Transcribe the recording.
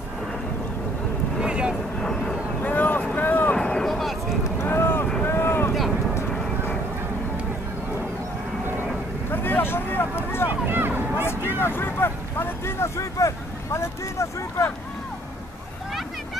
P2, P2. Tomarse. P2, P2. Ya. Perdida, perdida, perdida. Valentina sweeper, Valentina sweeper, Valentina sweeper.